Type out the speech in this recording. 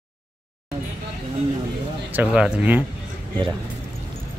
चंगो आदमी है ये रहा।